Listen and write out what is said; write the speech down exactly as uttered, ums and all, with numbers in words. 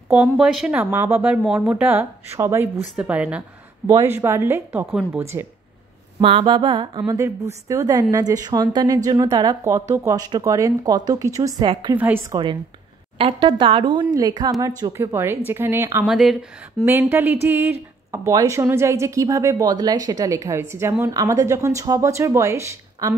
কম বয়সে না মা বাবার মর্মটা সবাই বুঝতে পারে না, বয়স বাড়লে তখন বোঝে। মা বাবা আমাদের বুঝতেও দেন না যে সন্তানের জন্য তারা কত কষ্ট করেন, কত কিছু স্যাক্রিফাইস করেন। একটা দারুণ লেখা আমার চোখে পড়ে, যেখানে আমাদের মেন্টালিটির বয়স অনুযায়ী যে কিভাবে বদলায় সেটা লেখা হয়েছে। যেমন আমাদের যখন ছ বছর বয়স, আমরা